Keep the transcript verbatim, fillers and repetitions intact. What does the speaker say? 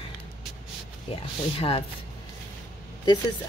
Yeah, we have, this is